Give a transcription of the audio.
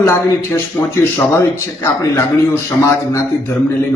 લાગણી ઠેસ પહોંચી. સ્વાભાવિક છે કે આપણી લાગણીઓ સમાજ, જ્ઞાતિ, ધર્મને લઈને.